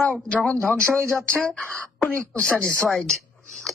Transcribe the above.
যখন ধ্বংস হয়ে যাচ্ছে উনি খুব স্যাটিসফাইড।